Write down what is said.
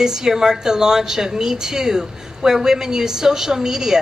This year marked the launch of Me Too, where women use social media.